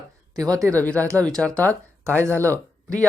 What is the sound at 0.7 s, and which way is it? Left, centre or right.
Speech, centre.